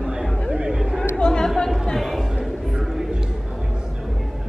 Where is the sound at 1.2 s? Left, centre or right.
Centre.